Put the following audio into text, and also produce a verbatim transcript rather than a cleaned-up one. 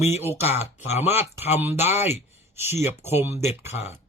มีโอกาสสามารถทำได้เฉียบคมเด็ดขาด